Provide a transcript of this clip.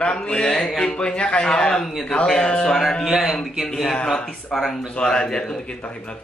Nih tipenya kayak kalem gitu, kalem. Kayak suara dia yang bikin hipnotis orang dengar. Suara dia tuh bikin terhipnotis.